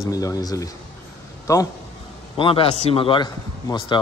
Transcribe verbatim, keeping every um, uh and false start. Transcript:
Milhões ali. Então, vamos lá pra cima agora mostrar.